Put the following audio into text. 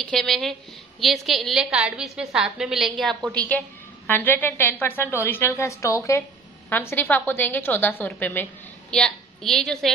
लिखे हुए हैं। ये इसके इनले कार्ड भी इसमें साथ में मिलेंगे आपको, ठीक है। 110% ओरिजिनल का स्टॉक है। हम सिर्फ आपको देंगे 1400 रुपये में। या ये जो सेट।